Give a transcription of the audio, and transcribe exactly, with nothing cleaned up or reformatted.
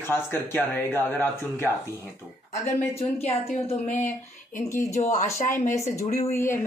खासकर क्या रहेगा अगर आप चुन के आती हैं तो? अगर मैं चुन के आती हूँ तो मैं इनकी जो आशाएं मेरे से जुड़ी हुई है।